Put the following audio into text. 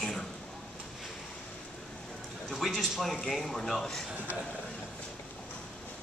Did we just play a game or no?